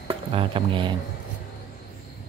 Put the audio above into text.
300.000.